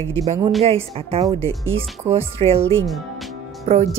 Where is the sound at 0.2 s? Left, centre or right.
Centre.